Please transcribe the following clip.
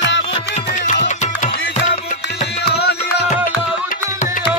Nizamuddin Auliya.